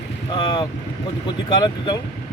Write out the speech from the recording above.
కొద్ది కాలం క్రితం.